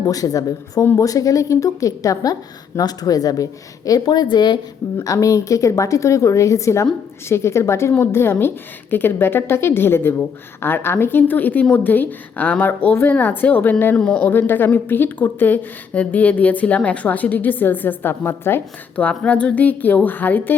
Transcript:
বসে যাবে। ফোম বসে গেলে কিন্তু কেকটা আপনার নষ্ট হয়ে যাবে। এরপরে যে আমি কেকের বাটি তৈরি করে রেখেছিলাম, সেই কেকের বাটির মধ্যে আমি কেকের ব্যাটারটাকে ঢেলে দেব। আর আমি কিন্তু ইতিমধ্যেই আমার ওভেন আছে, ওভেনটাকে আমি প্রিহিট করতে দিয়ে দিয়েছিলাম 180 ডিগ্রি সেলসিয়াস তাপমাত্রায়। তো আপনারা যদি কেউ হাঁড়িতে